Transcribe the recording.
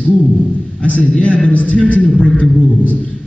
School. I said, yeah, but it's tempting to break the rules.